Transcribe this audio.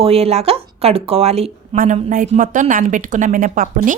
పోయేలాగా కడుక్కోవాలి. మనం నైట్ మొత్తం నానబెట్టుకున్న మినపప్పుని.